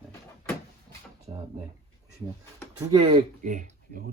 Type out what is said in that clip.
네. 자, 네. 보시면 두 개, 예.